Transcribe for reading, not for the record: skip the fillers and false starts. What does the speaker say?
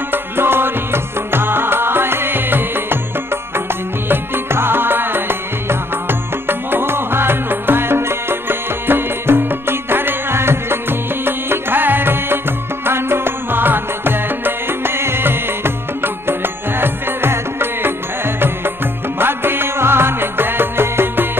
लोरी सुनाए, अंजनी दिखाए यहाँ मोहन मन में। इधर अंजनी घर हनुमान जन्मे, उधर दशरथ घर भगवान जन्मे।